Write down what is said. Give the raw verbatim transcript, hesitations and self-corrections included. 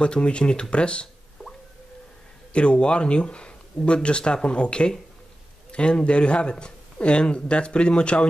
Button which you need to press. It'll warn you, but just tap on OK, and there you have it. And that's pretty much how.